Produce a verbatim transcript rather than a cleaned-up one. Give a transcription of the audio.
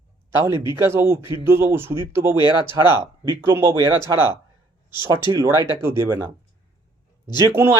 তাহলে বিকাশবাবু, ফিরদৌসবাবু, সুদীপ্তবাবু এরা ছাড়া, বিক্রমবাবু এরা ছাড়া সঠিক লড়াইটা কেউ দেবে না। যে কোনো।